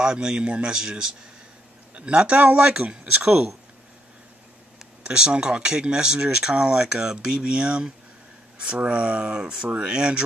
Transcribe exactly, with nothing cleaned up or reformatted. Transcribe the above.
Five million more messages. Not that I don't like them. It's cool. There's something called Kik Messenger. It's kind of like a B B M for uh for Android.